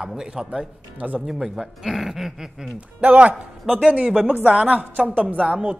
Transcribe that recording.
Một nghệ thuật đấy, nó giống như mình vậy. Được rồi, đầu tiên thì với mức giá nào, trong tầm giá 1.